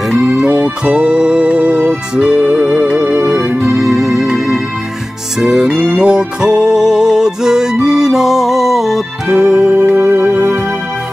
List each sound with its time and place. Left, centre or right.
0.1 s music: centre
3.0 s music: right
3.6 s music: centre
5.7 s music: right; by 9.4 s centre
9.4 s music: right
9.8 s music: right
10.2 s music: right